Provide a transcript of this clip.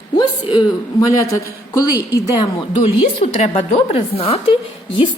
Ось, малята, коли йдемо до лісу, треба добре знати.